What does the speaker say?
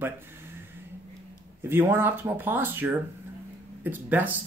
But if you want optimal posture, it's best